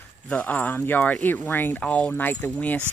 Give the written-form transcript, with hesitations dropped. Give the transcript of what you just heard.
The yard. It rained all night. The wind